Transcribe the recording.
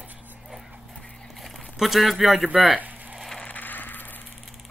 Put your hands behind your back.